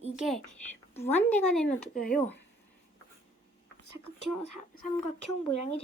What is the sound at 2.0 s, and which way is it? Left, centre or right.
Speech, left.